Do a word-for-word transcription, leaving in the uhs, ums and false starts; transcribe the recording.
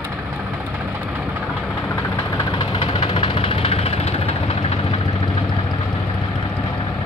(no speech)